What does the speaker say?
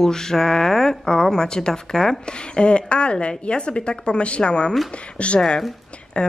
Górze. O, macie dawkę. Ale ja sobie tak pomyślałam, że